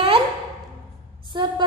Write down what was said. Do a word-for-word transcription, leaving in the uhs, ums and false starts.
Seperti